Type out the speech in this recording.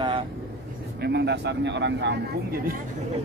Memang dasarnya orang kampung, jadi.